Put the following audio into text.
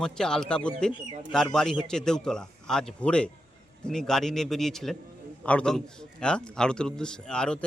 হচ্ছে আলতাবুদ্দিন, তার বাড়ি হচ্ছে দেউতলা। আজ ভোরে তিনি গাড়ি নিয়ে বেরিয়েছিলেন। আড়তের হ্যাঁ, আড়তের উদ্দেশ্যে। আড়তে।